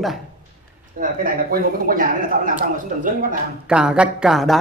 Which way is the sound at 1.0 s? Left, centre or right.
Right.